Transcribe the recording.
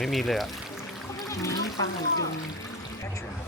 ไม่มีเลยอ่ะ นี่ปลาหมึกยุง